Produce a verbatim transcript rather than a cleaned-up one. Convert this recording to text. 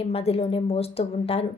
మదిలోనే మోస్తూ ఉంటారు.